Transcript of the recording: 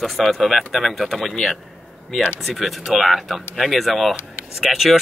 Aztán, ha vettem, megmutatom, hogy milyen cipőt találtam. Megnézem a Skechers.